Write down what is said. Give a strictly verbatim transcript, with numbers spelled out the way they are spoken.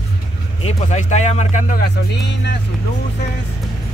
Y pues ahí está ya marcando gasolina, sus luces.